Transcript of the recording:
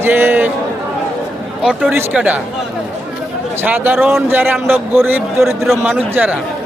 যে অটো রিক্সাটা সাধারণ যারা আমরা গরিব দরিদ্র মানুষ যারা।